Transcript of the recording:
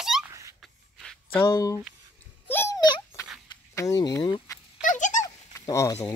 张一鸣，张一鸣，董建东。哦，董。